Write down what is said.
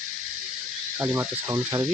Kalimata sound service.